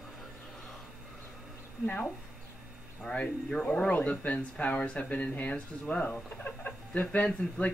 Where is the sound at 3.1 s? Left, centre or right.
Left.